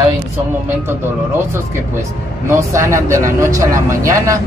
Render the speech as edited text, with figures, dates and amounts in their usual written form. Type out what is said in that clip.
Son momentos dolorosos que pues no sanan de la noche a la mañana.